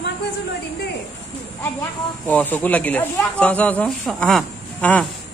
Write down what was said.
তোমাকো এযোৰ লৈ দিম দেই। অ, চকু লাগিলে। চাওঁ চাওঁ চাওঁ চাওঁ, আহা আহা।